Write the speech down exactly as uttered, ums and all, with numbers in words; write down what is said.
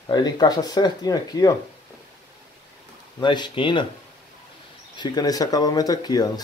Aí ele encaixa certinho aqui, ó, na esquina. Fica nesse acabamento aqui, ó.